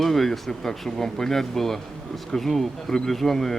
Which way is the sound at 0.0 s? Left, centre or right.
Centre.